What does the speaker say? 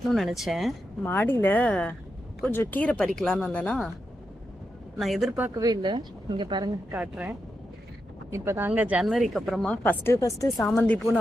நினச்சேன். மாடியில் கொஞ்சம் கீரை பறிக்கலான்னு வந்தேன்னா நான் எதிர்பார்க்கவே இல்லை. இங்கே பாருங்க, காட்டுறேன். இப்போ தாங்க ஜனவரிக்கு அப்புறமா ஃபஸ்ட்டு சாமந்தி பூ.